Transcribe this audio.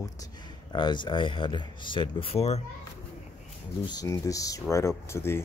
As I had said before, loosen this right up to the